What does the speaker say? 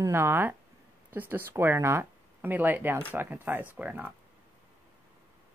Knot, just a square knot. Let me lay it down so I can tie a square knot.